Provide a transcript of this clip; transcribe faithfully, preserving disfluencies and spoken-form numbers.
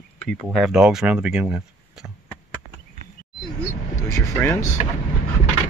people have dogs around to begin with. So. Those your friends?